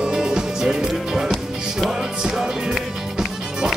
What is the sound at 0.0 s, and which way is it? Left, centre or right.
Music, centre.